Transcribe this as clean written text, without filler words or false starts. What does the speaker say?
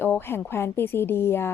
โอกแห่งแคว้นปิซีเดีย